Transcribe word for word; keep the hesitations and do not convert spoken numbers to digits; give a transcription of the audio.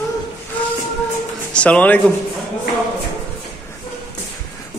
Assalamualaikum.